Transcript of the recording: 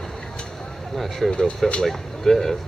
Not sure if they'll fit like this.